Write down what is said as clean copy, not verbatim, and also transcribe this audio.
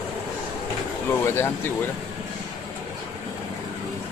Los juguetes antiguos, mira.